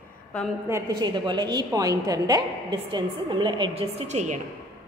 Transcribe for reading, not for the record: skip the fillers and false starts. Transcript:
അപ്പം നേരത്തെ ചെയ്ത പോലെ ഈ പോയിൻറ്ററിന്റെ ഡിസ്റ്റൻസ് നമ്മൾ അഡ്ജസ്റ്റ് ചെയ്യണം.